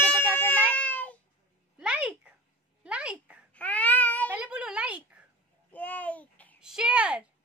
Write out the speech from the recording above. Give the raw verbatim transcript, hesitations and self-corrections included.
तो क्या करना है? लाइक लाइक पहले बोलो like, like, share.